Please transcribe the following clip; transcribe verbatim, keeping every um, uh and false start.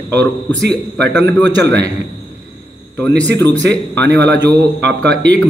और उसी पैटर्न पे वो चल रहे हैं। तो निश्चित रूप से आने वाला जो आपका एक।